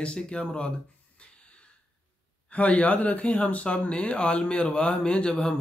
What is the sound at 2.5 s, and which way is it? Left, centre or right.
Speech, left.